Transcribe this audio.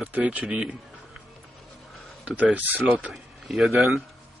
Czyli tutaj jest slot 1.